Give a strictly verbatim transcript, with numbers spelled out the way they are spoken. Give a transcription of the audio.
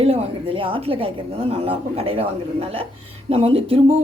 கடையில் வாங்குறது இல்லையா, ஆற்றுல காய்க்கிறது தான் நல்லாயிருக்கும். கடையில் வாங்குறதுனால நம்ம வந்து திரும்பவும்.